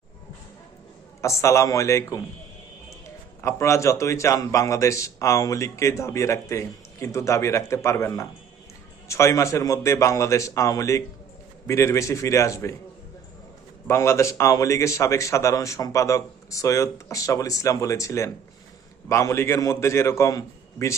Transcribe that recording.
আসসালামু আলাইকুম। আপনারা যতই চান বাংলাদেশ আওয়ামী লীগকে দাবিয়ে রাখতে, কিন্তু দাবিয়ে রাখতে পারবেন না। 6 মাসের মধ্যে বাংলাদেশ আওয়ামী লীগ বীরের বেশি ফিরে আসবে। বাংলাদেশ আওয়ামী লীগের সাবেক সাধারণ সম্পাদক সৈয়দ আশরাফুল ইসলাম বলেছিলেন, আওয়ামী লীগের মধ্যে যেরকম বীর।